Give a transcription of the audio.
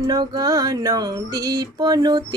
গানং দীপনুতি।